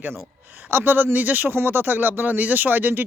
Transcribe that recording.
কেন? আপনারা নিজস্ব ক্ষমতা থাকলে আপনারা নিজস্ব আইডেন্টিটি।